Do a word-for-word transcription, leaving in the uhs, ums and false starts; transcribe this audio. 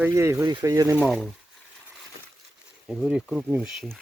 Є, і горіха є немало. І горіх крупнющий.